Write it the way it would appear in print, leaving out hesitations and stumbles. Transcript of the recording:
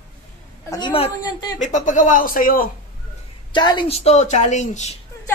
Agimat, Ano naman yan, Tep? May papagawa ako sa'yo. Challenge to, challenge.